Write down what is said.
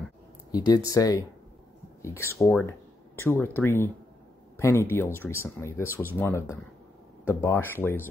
He did say he scored 2 or 3 penny deals recently. This was one of them, the Bosch laser.